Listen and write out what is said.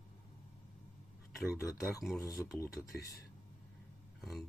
В трьох дротах можна заплутатись.